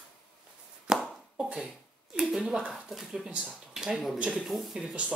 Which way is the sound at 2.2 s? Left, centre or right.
Centre.